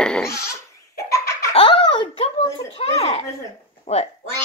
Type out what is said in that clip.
Oh, Gumball's a cat. Listen, listen. What?